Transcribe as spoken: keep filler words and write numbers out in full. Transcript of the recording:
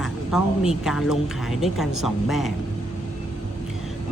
ต้องมีการลงขายด้วยกันสองแบบ